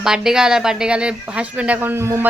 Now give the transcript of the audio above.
Birthday girl আর birthday গার্লের husband এখন মুম্বাই।